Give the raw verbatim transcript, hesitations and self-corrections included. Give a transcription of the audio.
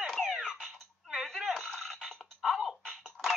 ねじれ。青。